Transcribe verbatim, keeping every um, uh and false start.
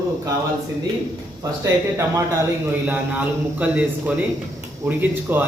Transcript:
కావాల్సింది ఫస్ట్ అయితే టమాటాలు ఇంకో ఇలా నాలుగు ముక్కలు చేసుకొని ఉడికించుకోవాలి.